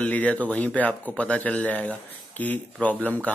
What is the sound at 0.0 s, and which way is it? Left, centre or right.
Speech, left.